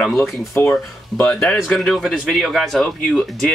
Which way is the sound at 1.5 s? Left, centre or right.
Centre.